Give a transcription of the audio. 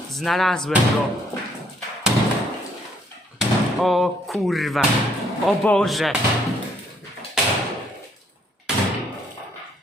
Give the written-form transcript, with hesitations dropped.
Znalazłem go. O kurwa. O Boże.